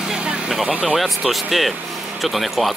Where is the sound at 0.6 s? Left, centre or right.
Right.